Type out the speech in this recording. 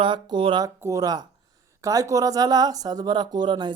कोरा कोरा. काय कोरा झाला? सातबारा कोरा नाही.